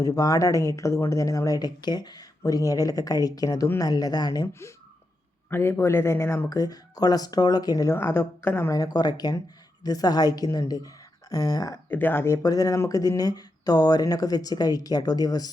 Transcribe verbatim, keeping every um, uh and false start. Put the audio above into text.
ഒരുപാട് അടങ്ങിയിട്ടുള്ളത് കൊണ്ട് തന്നെ നമ്മൾ ഇടയ്ക്ക് മുരിങ്ങയുടെ ഇലയൊക്കെ കഴിക്കുന്നതും നല്ലതാണ്. അതേപോലെ തന്നെ നമുക്ക് കൊളസ്ട്രോളൊക്കെ ഉണ്ടല്ലോ, അതൊക്കെ നമ്മളതിനെ കുറയ്ക്കാൻ ഇത് സഹായിക്കുന്നുണ്ട്. ഇത് അതേപോലെ തന്നെ നമുക്കിതിന് തോരനൊക്കെ വെച്ച് കഴിക്കാം കേട്ടോ ദിവസം.